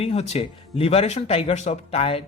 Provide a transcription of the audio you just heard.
হচ্ছে liberation Tigers of.